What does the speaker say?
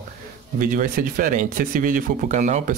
O vídeo vai ser diferente. Se esse vídeo for pro canal, pessoal,